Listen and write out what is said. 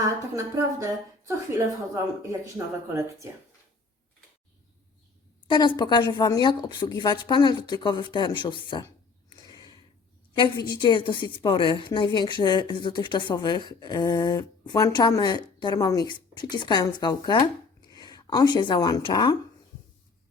A tak naprawdę co chwilę wchodzą jakieś nowe kolekcje. Teraz pokażę Wam, jak obsługiwać panel dotykowy w TM6. Jak widzicie, jest dosyć spory, największy z dotychczasowych. Włączamy Thermomix, przyciskając gałkę. On się załącza.